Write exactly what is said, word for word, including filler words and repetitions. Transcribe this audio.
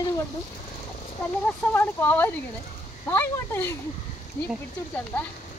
കൊണ്ടും നല്ല രസമാണ് പോവാനിങ്ങനെ. വാ ഇങ്ങോട്ട്, നീ പിടിച്ചു പിടിച്ചണ്ട.